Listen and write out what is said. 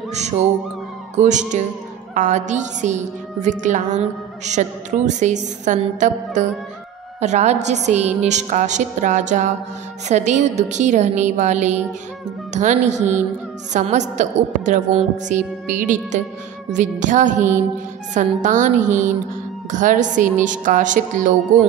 शोक, कुष्ठ आदि से विकलांग, शत्रु से संतप्त, राज्य से निष्कासित राजा, सदैव दुखी रहने वाले, धनहीन, समस्त उपद्रवों से पीड़ित, विद्याहीन, संतानहीन, घर से निष्कासित लोगों।